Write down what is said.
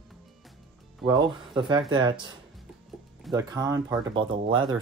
Well, the fact that the con part about the leather